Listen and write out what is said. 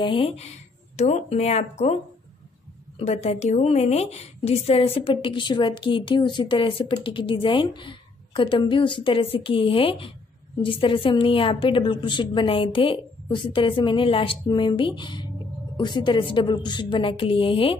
है। तो मैं आपको बताती हूँ, मैंने जिस तरह से पट्टी की शुरुआत की थी उसी तरह से पट्टी की डिज़ाइन ख़त्म भी उसी तरह से की है। जिस तरह से हमने यहाँ पे डबल क्रोशेट बनाए थे उसी तरह से मैंने लास्ट में भी उसी तरह से डबल क्रोशेट बना के लिए है।